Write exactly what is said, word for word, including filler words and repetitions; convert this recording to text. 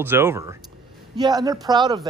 Over. Yeah, and they're proud of that.